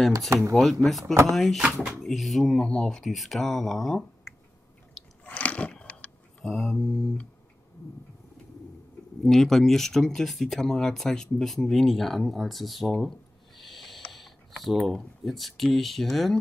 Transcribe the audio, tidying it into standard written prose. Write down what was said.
Im 10 Volt Messbereich. Ich zoome nochmal auf die Skala. Nee, bei mir stimmt es. Die Kamera zeigt ein bisschen weniger an, als es soll. So, jetzt gehe ich hier hin.